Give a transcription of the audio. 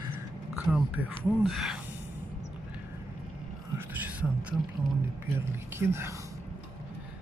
Cam pe fund. Nu știu ce se întâmplă, unde pierd lichid.